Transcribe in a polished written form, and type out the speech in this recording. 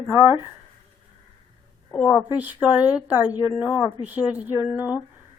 ঘর। ও অফিস করে, তাই জন্য অফিসের জন্য।